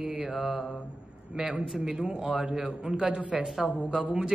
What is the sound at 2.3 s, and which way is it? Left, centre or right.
Speech, right.